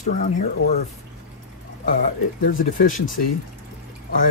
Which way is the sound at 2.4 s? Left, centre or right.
Left.